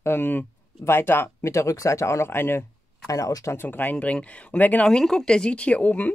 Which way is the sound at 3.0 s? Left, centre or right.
Left.